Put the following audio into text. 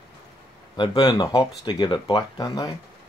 They burn the hops to get it black, don't they?